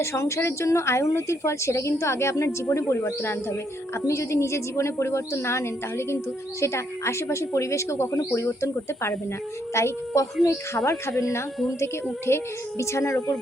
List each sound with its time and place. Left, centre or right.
0.0 s a woman's voice: left
3.9 s a woman's voice: left